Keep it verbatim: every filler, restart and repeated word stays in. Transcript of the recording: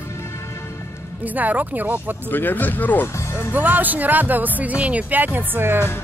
Не знаю, рок, не рок. Вот. Да не обязательно рок. Была очень рада воссоединению «Пятницы».